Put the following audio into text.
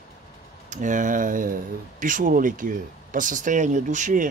Пишу ролики по состоянию души.